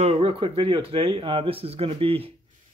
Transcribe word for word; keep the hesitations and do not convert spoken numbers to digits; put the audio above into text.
So, real quick video today. Uh, this is gonna be